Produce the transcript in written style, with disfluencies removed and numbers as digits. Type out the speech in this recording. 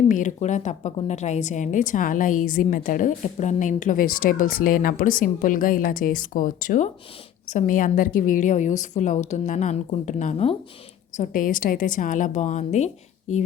మీరు కూడా తప్పకుండా ట్రై చేయండి. చాలా ఈజీ మెథడ్. ఎప్పుడన్నా ఇంట్లో వెజిటేబుల్స్ లేనప్పుడు సింపుల్గా ఇలా చేసుకోవచ్చు. సో మీ అందరికీ వీడియో యూస్ఫుల్ అవుతుందని అనుకుంటున్నాను. సో టేస్ట్ అయితే చాలా బాగుంది. ఈ